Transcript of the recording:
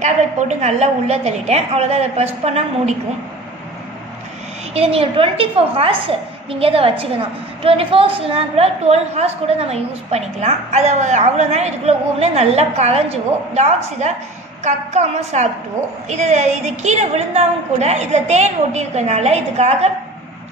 Tablet போட்டு நல்லா உள்ளே தள்ளிட்டேன். அவ்வளோதான். அதை ப்ரெஸ் பண்ணால் மூடிக்கும். இதை நீங்கள் 24 ஹார்ஸ் நீங்கள் இதை வச்சுக்கலாம். 24 ஹவர்ஸ் இல்லைனா கூட 12 ஹார்ஸ் கூட நம்ம யூஸ் பண்ணிக்கலாம். அதை அவ்வளோ நேரம் இதுக்குள்ளே ஊறினா நல்லா கரைஞ்சிரும். டாக்ஸ் இதை கக்காமல் சாப்பிடுவோம். இது கீழே விழுந்தாலும் கூட இதில் தேன் ஒட்டி இருக்கிறதுனால இதுக்காக.